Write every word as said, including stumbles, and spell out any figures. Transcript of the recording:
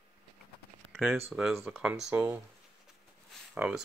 Okay, so there's the console. How it's